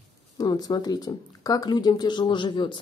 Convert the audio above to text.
Вот, смотрите, как людям тяжело живется.